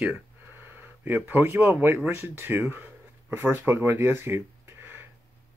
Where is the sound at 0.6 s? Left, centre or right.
Right.